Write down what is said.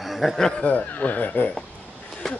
What?